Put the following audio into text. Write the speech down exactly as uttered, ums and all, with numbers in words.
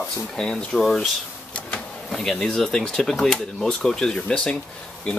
Pots and pans drawers. Again, these are the things typically that in most coaches you're missing. You